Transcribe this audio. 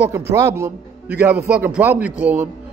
Fucking problem. You can have a fucking problem, you call him.